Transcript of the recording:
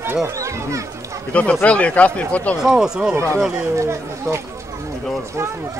Ja. I to se prelije kasnije po tome? Samo se malo prelije i tako. I dobro. Posluži.